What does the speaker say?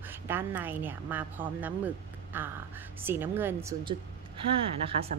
ด้านในเนี่ยมาพร้อมน้ำหมึก สีน้ำเงิน 0.5 นะคะ